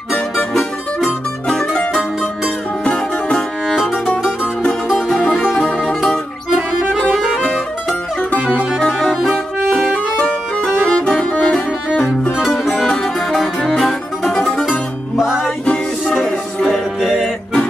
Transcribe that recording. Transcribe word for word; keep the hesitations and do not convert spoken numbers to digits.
Μάγισσες φέρτε.